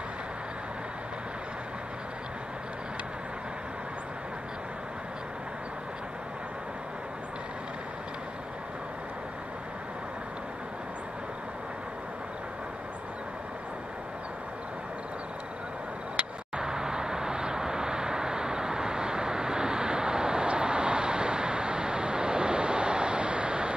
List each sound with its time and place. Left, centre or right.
16.6 s vehicle: right